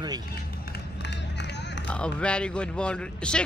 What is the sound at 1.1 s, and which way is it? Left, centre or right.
Run, left.